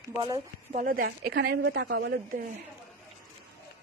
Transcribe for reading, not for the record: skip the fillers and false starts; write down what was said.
বলো, বলো, দেখ এখানে এভাবে তাকাও, বলো।